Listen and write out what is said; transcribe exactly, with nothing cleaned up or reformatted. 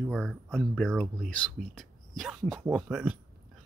You are unbearably sweet, young woman.